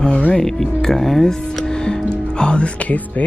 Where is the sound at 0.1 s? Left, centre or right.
Left.